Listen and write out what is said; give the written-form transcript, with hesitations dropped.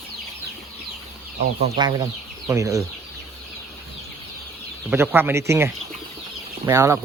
เอากองกลางไปก่อนตรงนี้นะเออ เดี๋ยวมันจะคว่ำอันนี้ทิ้งไง ไม่เอาแล้ว